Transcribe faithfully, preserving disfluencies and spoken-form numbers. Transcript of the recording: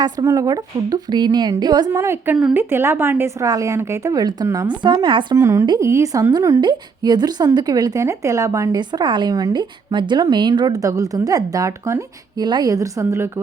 ఆశ్రమంలో కూడా ఫుడ్ ఫ్రీనే అండి. ఈ రోజు మనం ఇక్కడ నుండి తిలాభాండేశ్వర ఆలయానికి అయితే వెళుతున్నాము. స్వామి ఆశ్రమం నుండి ఈ సందు నుండి ఎదురు సందుకి వెళితేనే తిలాభాండేశ్వర ఆలయం అండి. మధ్యలో మెయిన్ రోడ్డు తగులుతుంది, అది దాటుకొని ఇలా ఎదురు సందులోకి.